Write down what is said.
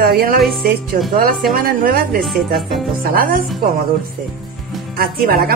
Todavía no lo habéis hecho, todas las semanas nuevas recetas, tanto saladas como dulces. Activa la